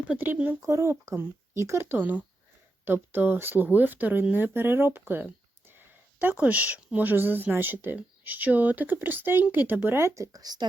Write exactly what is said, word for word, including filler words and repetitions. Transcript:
Потрібним коробкам і картону, тобто слугує вторинною переробкою. Також можу зазначити, що такий простенький табуретик стане.